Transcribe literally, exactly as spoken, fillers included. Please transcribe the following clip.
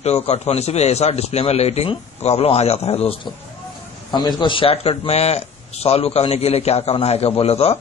Cut होने से भी ऐसा डिस्प्ले में लाइटिंग प्रॉब्लम आ जाता है दोस्तों। हम इसको शॉर्टकट में सॉल्व करने के लिए क्या करना है क्या बोले तो।